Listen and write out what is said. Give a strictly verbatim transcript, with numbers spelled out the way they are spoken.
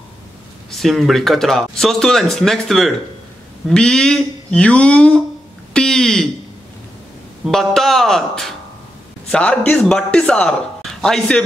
Simply kachra. So students, next word. B U T. Batat. Sir, it is but sir. I say.